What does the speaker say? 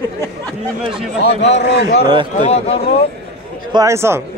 خو عصام.